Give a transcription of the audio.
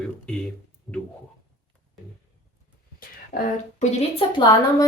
І духу. Поділіться планами.